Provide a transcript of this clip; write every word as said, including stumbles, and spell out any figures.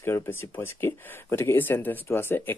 আৰু passive voice কি। গতিকে এই চেণ্টেন্সটো আছে।